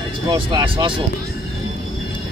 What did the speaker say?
It's Costas hustle.